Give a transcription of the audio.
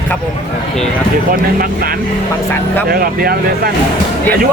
ครับผม โอเคครับ อีกคนหนึ่งบังสัน บางสันครับ เจอกับเดียเลสันอายุ